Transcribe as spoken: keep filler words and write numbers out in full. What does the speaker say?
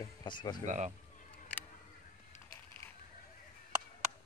First class করে। দাঁড়াও।